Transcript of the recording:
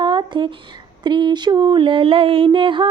સાથે, ત્રિશૂલ લઈને.